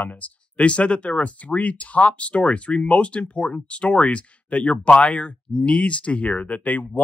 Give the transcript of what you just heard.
On this. They said that there are three top stories, three most important stories that your buyer needs to hear, that they